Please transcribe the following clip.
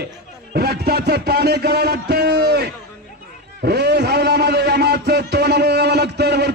रक्ताचं पाणी करावं लागतंय. रोज हवलामध्ये यमाचं तोंड बघावं लागतंय.